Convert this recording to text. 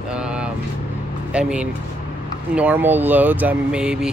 I mean, normal loads, I'm maybe